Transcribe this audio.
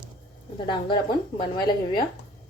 आता डांगर आपण बनवायला घेऊया.